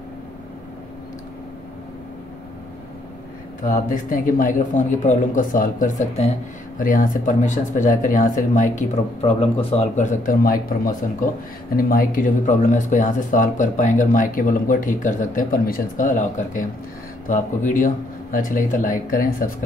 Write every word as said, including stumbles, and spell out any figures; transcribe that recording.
तो आप देखते हैं कि माइक्रोफोन की प्रॉब्लम को सॉल्व कर सकते हैं और यहाँ से परमिशंस पे जाकर यहाँ से भी माइक की प्रॉब्लम को सॉल्व कर सकते हैं और माइक प्रमोशन को, यानी माइक की जो भी प्रॉब्लम है उसको यहाँ से सॉल्व कर पाएंगे और माइक की प्रॉब्लम को ठीक कर सकते हैं परमिशंस का अलाउ करके। तो आपको वीडियो अच्छी लगी तो लाइक करें, सब्सक्राइब।